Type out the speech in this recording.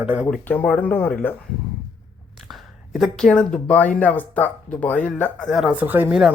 കുടിക്കാൻ പാടുണ്ടോയെന്നറിയില്ല. ഇതൊക്കെയാണ് ദുബായിന്റെ അവസ്ഥ. ദുബായില്ല, ഞാൻ റാസൽ ഖൈമയിലാണ്.